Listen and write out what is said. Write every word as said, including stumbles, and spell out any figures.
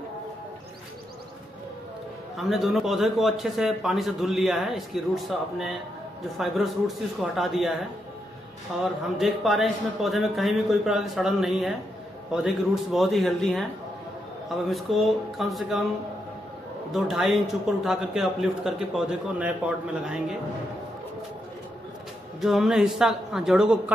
हमने दोनों पौधे को अच्छे से पानी से धुल लिया है। इसकी रूट्स अपने जो फाइब्रस रूट्स थी उसको हटा दिया है और हम देख पा रहे हैं इसमें पौधे में कहीं भी कोई प्रकार की सड़न नहीं है। पौधे के रूट्स बहुत ही हेल्दी हैं। अब हम इसको कम से कम दो ढाई इंच ऊपर उठा करके अपलिफ्ट करके पौधे को नए पॉट में लगाएंगे। जो हमने हिस्सा जड़ों को।